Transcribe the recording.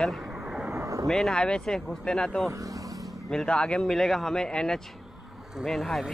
Main highway से घुसते ना तो मिलता, आगे मिलेगा हमें NH main highway.